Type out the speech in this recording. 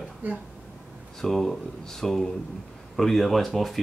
Yeah. So probably the other one is more.